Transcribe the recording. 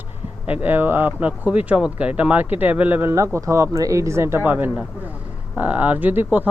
আপনার খুবই চমৎকার। এটা মার্কেটে অ্যাভেলেবেল না, কোথাও আপনার এই ডিজাইনটা পাবেন না। আর যদি কোথাও